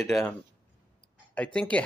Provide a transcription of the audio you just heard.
I think you